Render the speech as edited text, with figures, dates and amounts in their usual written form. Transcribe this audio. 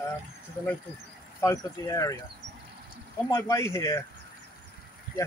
to the local folk of the area. On my way here